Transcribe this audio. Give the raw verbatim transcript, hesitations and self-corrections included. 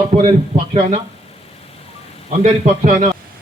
Corporate పక్షాన, అందరి పక్షాన.